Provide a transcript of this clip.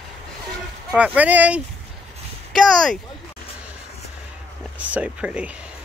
All right, ready? Go! That's so pretty.